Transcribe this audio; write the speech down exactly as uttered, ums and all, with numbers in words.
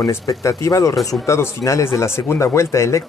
Con expectativa los resultados finales de la segunda vuelta electoral.